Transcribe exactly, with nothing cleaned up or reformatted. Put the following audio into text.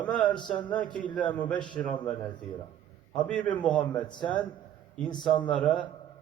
Mâ erselnâke illâ mübeşşiran ve nezîrâ. Habibim Muhammed, sen insanlara